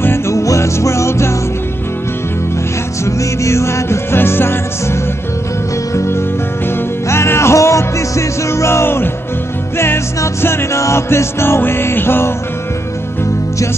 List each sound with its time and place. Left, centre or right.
0.3 s music: left
3.1 s music: left
5.9 s music: left